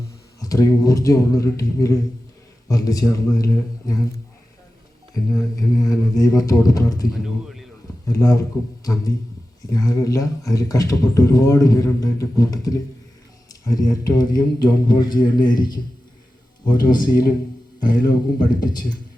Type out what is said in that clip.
അത്രയും ഊർജ്ജമുള്ളൊരു ടീമിൽ വന്നു ചേർന്നതിൽ ഞാൻ ദൈവത്തോട് പ്രാർത്ഥിക്കുന്നു. എല്ലാവർക്കും നന്ദി. ഞാനല്ല, അതിൽ കഷ്ടപ്പെട്ട് ഒരുപാട് പേരുണ്ട് എന്റെ കൂട്ടത്തിൽ. അതിൽ ഏറ്റവും അധികം ജോൺ പോൾജി തന്നെ ആയിരിക്കും. ഓരോ സീനും ഡയലോഗും പഠിപ്പിച്ച്.